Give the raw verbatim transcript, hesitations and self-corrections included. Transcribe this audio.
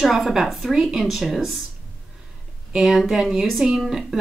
Off about three inches, and then using